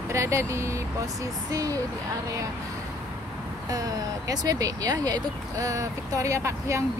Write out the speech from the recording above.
Berada di posisi di area KSWB ya, yaitu Victoria Park yang